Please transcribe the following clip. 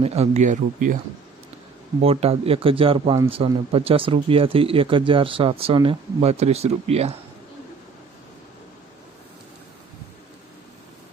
11 રૂપિયા. બોટાદ 1550 રૂપિયાથી 1732 રૂપિયા.